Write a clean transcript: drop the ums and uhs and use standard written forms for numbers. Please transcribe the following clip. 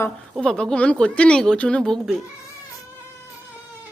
ও বাবা গো, মন করতে নেই গো, চুনু বকবে।